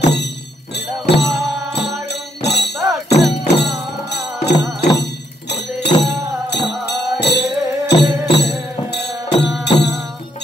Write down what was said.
ഇടവാഴും ഭർത്താക്കന്മാർ.